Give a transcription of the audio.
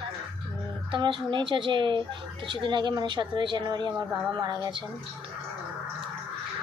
তোমরা শুনেইছ যে কিছুদিন আগে মানে 17ই জানুয়ারি আমার বাবা মারা গেছেন।